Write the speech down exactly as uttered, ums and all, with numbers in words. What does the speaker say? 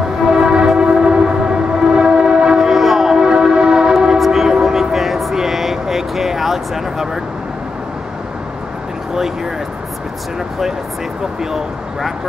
Hey y'all, it's me, your homie Fancy A, aka Alexander Hubbard, employee here at Center Plate at Safeco Field, rapper.